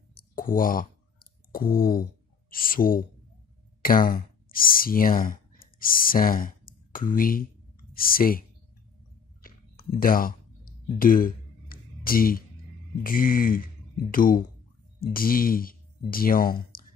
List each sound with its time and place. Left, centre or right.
0.1 s clicking: left
2.5 s speech: left
9.4 s a sound: left
13.0 s speech: left